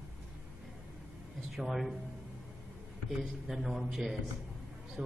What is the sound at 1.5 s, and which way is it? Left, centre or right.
Speech, centre.